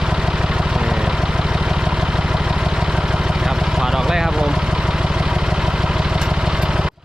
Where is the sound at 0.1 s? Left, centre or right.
Right.